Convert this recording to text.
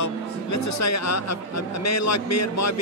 Let's just say a man like me, it might be.